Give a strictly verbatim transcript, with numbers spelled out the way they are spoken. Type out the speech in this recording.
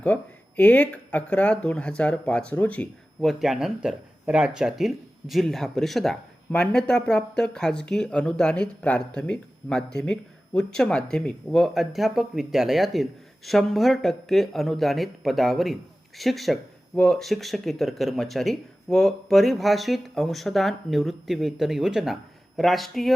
एक अकरा दोन हजार पाच रोजी व त्यानंतर राज्यातील जिल्हा परिषदा, मान्यताप्राप्त खाजगी अनुदानित प्राथमिक, माध्यमिक, उच्च माध्यमिक व अध्यापक विद्यालयातील शंभर टक्के अनुदानित पदावरील शिक्षक व शिक्षकेतर कर्मचारी व परिभाषित अंशदान निवृत्तीवेतन योजना राष्ट्रीय.